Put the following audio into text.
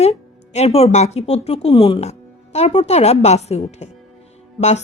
এরপর বাকি পত্রকু মুন্না। তারপর তারা বাসে উঠে। বাস।